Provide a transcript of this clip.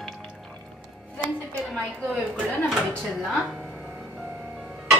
Friends, இப்போ இதை மைக்ரோவேவ்க்குள்ளே நம்ம வச்சிடலாம்.